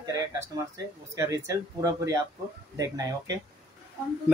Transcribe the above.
करेगा कस्टमर से, उसका रिजल्ट पूरा पूरी आपको देखना है। ओके।